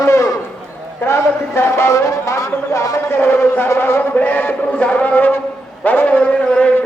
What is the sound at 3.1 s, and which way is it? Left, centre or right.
Speech, left.